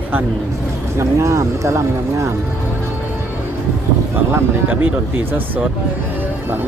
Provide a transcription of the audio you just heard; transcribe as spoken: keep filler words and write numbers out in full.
พัน งามๆมีแต่ลำงามๆบางลำนี่ก็มีดนตรีสดๆบาง